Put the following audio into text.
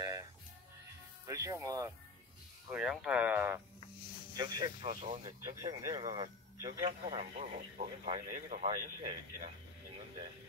그 지금은 그 양파 적색도 좋은데 적색 내려가가 적양파는 뭘 보긴 봐야 여기도 많이 있어요. 있기는 있는데.